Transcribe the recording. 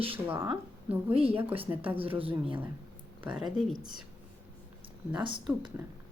Йшла, ну ви її якось не так зрозуміли. Передивіться. Наступне.